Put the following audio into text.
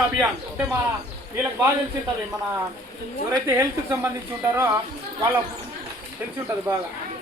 అభియాన్ అంటే మా వీళ్ళకి బాగా తెలిసి ఉంటుంది. మన ఎవరైతే హెల్త్కి సంబంధించి ఉంటారో వాళ్ళకు తెలిసి ఉంటుంది బాగా.